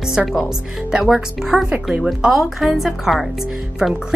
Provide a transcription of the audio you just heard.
Circles that works perfectly with all kinds of cards, from